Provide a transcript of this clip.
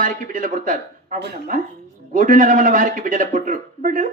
వారికి బిడ్డలు పుడతారు. అవునమ్మా. గొడ్డు నరముల వారికి బిడ్డలు పుట్టరు. బిడ్డలు.